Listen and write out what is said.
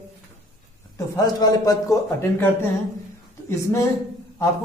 तो फर्स्ट वाले पद को अटेंड करते हैं। तो इसमें आपको।